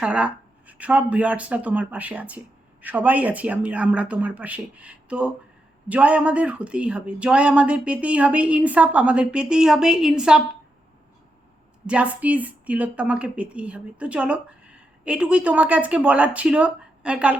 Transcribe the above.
সারা সব ভিউয়ার্সরা তোমার পাশে আছে, সবাই আছি আমরা তোমার পাশে। তো জয় আমাদের হতেই হবে, জয় আমাদের পেতেই হবে, ইনসাফ আমাদের পেতেই হবে, ইনসাফ জাস্টিস তিলোত্তমাকে পেতেই হবে। তো চলো, এইটুকুই তোমাকে আজকে বলার ছিল। কাল।